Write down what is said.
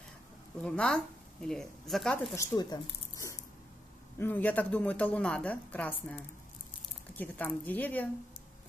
Луна или закат, это что это? Ну, я так думаю, это луна, да, красная. Какие-то там деревья.